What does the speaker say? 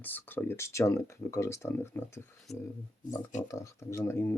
Kroje czcionek wykorzystanych na tych banknotach, także na innych.